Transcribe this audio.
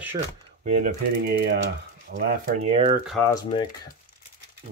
Sure. We end up hitting a Lafreniere Cosmic.